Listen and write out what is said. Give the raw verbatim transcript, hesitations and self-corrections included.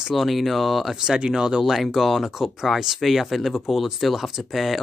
Barcelona, you know, have said, you know, they'll let him go on a cut price fee. I think Liverpool would still have to pay.